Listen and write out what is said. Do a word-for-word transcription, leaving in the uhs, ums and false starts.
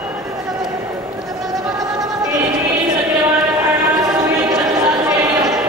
K three Satyawan Pharma Sumi Changlang Stadium.